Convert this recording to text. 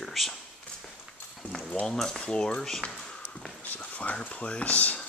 And the walnut floors. There's a fireplace.